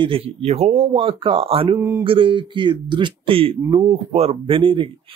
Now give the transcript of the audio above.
रही। यहोवा का अनुग्रह की दृष्टि नूह पर बनी रही।